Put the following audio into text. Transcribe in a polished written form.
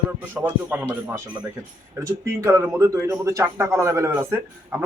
আপনার সবার জন্য পাঠানো বাজার। মাশাআল্লাহ, দেখেন এটা হচ্ছে পিঙ্ক কালারের মধ্যে। তো এটার মধ্যে চারটা কালার অ্যাভেলেবেল আছে। আমরা।